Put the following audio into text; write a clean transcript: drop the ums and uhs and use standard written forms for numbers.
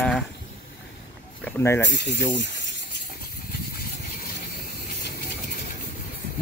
Bên đây là Isuzu.